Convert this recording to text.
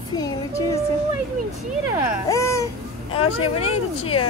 Sim, Letícia. Ué, que mentira! É. Eu achei bonito, tia.